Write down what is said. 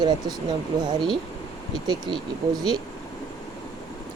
360 hari. Kita klik deposit.